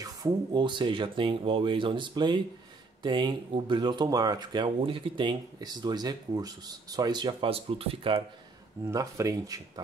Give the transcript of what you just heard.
Full, ou seja, tem o Always On Display, tem o brilho automático, é a única que tem esses dois recursos. Só isso já faz o produto ficar na frente, tá?